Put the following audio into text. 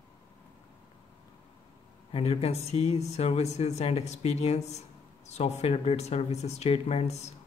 And you can see services and experience, software update services statements,